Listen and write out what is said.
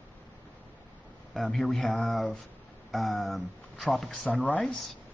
Here we have Tropic Sunrise.